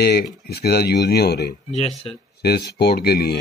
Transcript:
इसके साथ यूज नहीं हो रहे। Yes sir. सिर्फ सपोर्ट के लिए।